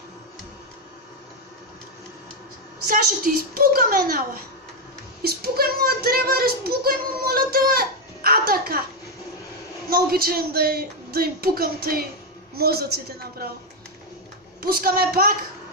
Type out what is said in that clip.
Сега ще ти изпукаме една, бе. Изпукай му, бе, Тревър, изпукай му, моля те, бе. А така. Много обичам да им пукам тъй мозъците направо. Пускаме пак.